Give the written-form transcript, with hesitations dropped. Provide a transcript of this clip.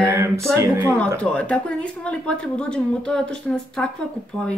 To je bukvalno to. Tako da nismo imali potrebu da uđemo u to zato što nas takva kupovina.